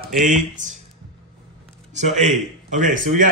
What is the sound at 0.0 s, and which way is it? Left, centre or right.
Speech, right.